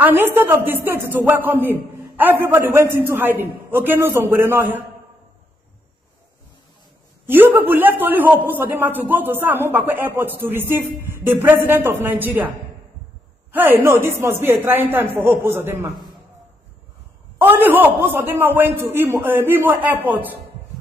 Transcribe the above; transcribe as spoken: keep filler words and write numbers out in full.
And instead of the state to welcome him, everybody went into hiding. Oke n'ụzọ, ngwere n'ọhịa. You people left only Hope Uzodinma to go to Sam Mbakwe Airport to receive the president of Nigeria. Hey, no, this must be a trying time for Hope Uzodinma. Only Hope Uzodinma went to Imo, uh, Imo Airport.